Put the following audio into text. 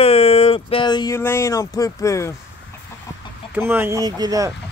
Belly, you laying on poo-poo. Come on, you need to get up.